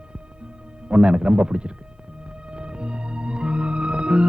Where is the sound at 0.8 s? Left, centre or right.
Right.